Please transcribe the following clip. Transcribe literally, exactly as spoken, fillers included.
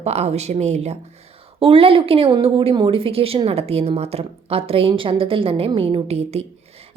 ആവശ്യമേയില്ല. ഉള്ള ലുക്കിനെ ഒന്നുകൂടി മോഡിഫിക്കേഷൻ നടത്തിയെന്ന് മാത്രം. അത്രയും ചന്തത്തിൽ തന്നെ മീനൂട്ടിയെത്തി.